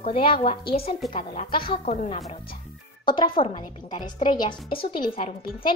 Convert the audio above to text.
De agua y he salpicado la caja con una brocha. Otra forma de pintar estrellas es utilizar un pincel.